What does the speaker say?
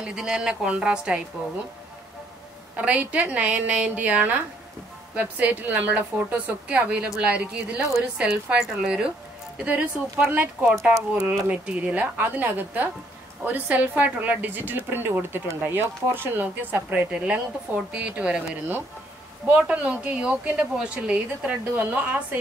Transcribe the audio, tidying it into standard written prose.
ഇതിന് തന്നെ കോൺട്രാസ്റ്റ് ആയി പോകും. റേറ്റ് 990 ആണ്. വെബ്സൈറ്റിൽ നമ്മുടെ ഫോട്ടോസൊക്കെ അവൈലബിൾ ആയിരിക്കും. ഇതിൽ ഒരു സെൽഫായിട്ടുള്ളൊരു, ഇതൊരു സൂപ്പർ നെറ്റ് കോട്ട പോലുള്ള മെറ്റീരിയൽ, അതിനകത്ത് ഒരു സെൽഫായിട്ടുള്ള ഡിജിറ്റൽ പ്രിന്റ് കൊടുത്തിട്ടുണ്ട്. യോക്ക് പോർഷൻ നോക്കി സെപ്പറേറ്റ്, ലെങ്ത് 48 വരെ വരുന്നു. ബോട്ടം നോക്കി യോക്കിന്റെ പോർഷനിൽ ഏത് ത്രെഡ് വന്നോ ആ സെയിം.